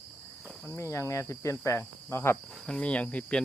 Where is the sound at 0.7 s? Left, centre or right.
Left.